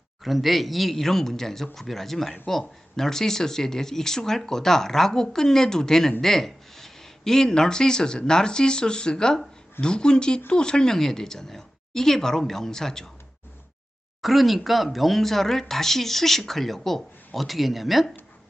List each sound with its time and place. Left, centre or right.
0.3 s speech: centre
14.2 s speech: centre